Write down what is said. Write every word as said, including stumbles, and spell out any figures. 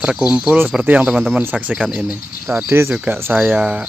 Terkumpul seperti yang teman-teman saksikan ini. Tadi juga saya